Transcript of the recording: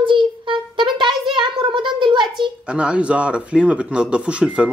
نضيف. ها طب انت عايز إيه يا عم رمضان دلوقتي؟ أنا عايز اعرف ليه ما بتنضفوش الفانوس.